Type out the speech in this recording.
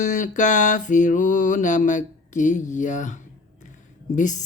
কাফিরুনা মাক্কিয়্যাহ।